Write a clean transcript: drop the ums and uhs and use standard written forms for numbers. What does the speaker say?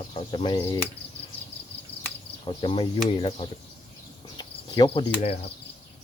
เขาจะไม่ยุ่ยแล้วเขาจะ เคี้ยวพอดีเลยครับ